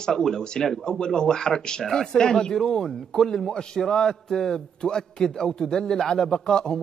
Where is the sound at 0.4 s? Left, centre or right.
Centre.